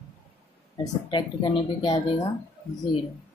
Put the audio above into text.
और सब्ट्रैक्ट करने पे क्या आ जाएगा? 0।